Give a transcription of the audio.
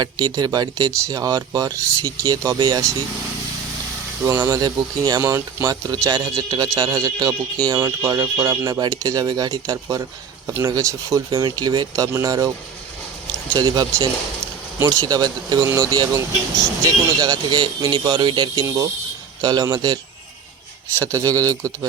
পার্টিদের বাড়িতে যাওয়ার পর শিখিয়ে তবেই আসি। এবং আমাদের বুকিং অ্যামাউন্ট মাত্র 4000 টাকা। 4000 টাকা বুকিং অ্যামাউন্ট করার পর আপনার বাড়িতে যাবে গাড়ি, তারপর আপনার কাছে ফুল পেমেন্ট নেবে। তো আপনারাও যদি ভাবছেন মুর্শিদাবাদ এবং নদিয়া এবং যে কোনো জায়গা থেকে mini power weeder কিনবো, তাহলে আমাদের সাথে যোগাযোগ করতে পারেন।